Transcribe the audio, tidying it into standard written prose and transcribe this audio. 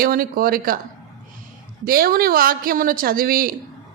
దేవుని కోరిక. దేవుని వాక్యమును చదివి.